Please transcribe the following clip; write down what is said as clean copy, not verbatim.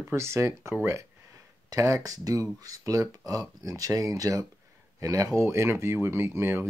100% correct. Tax do flip up and change up. And that whole interview with Meek Mill,